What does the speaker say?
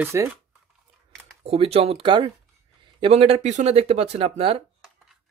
খুবই চমৎকার। এবং এটার পিছনে দেখতে পাচ্ছেন আপনার।